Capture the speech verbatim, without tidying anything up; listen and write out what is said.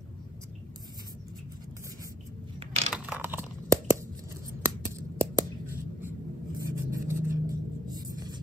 (no speech)